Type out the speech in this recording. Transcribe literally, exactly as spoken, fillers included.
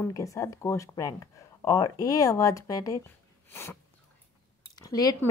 उनके साथ ghost prank. और ये आवाज़ मैंने लेट में।